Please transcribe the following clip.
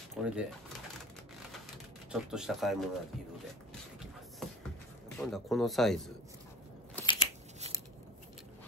これでちょっとした買い物など移動でしてきます。今度はこのサイズ。